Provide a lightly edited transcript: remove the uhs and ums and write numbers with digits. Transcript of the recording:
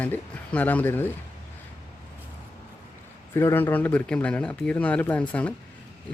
Plant നാലാമത് വരുന്നത് ഫിലോഡെൻഡ്രോണിന്റെ ബിർക്കിൻ plant ആണ്. അപ്പോൾ ഈ ഒരു 4 പ്ലാന്റ്സാണ്.